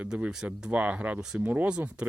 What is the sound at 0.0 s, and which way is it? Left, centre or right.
Speech, centre.